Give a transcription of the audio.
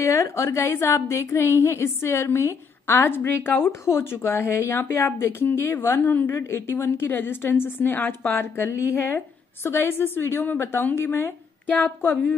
और गाइज आप देख रहे हैं इस शेयर में आज ब्रेकआउट हो चुका है। यहाँ पे आप देखेंगे 181 की रेजिस्टेंस इसने आज पार कर ली है। सो गाइज इस वीडियो में बताऊंगी मैं क्या आपको अभी भी